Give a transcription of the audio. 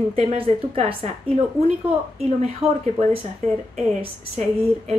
temas de tu casa, y lo único y lo mejor que puedes hacer es seguir el